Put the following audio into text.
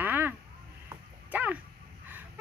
จ้า